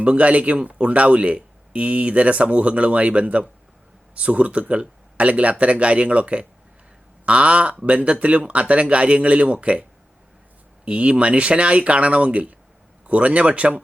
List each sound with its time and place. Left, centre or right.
0.0 s speech: right
10.8 s speech: right